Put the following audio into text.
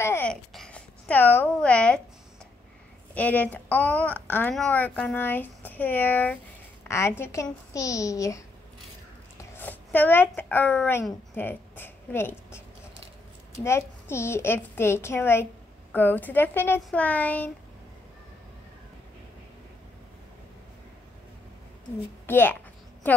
Perfect. So it is all unorganized here, as you can see. So let's arrange it. Wait. Let's see if they can like go to the finish line. Yeah. So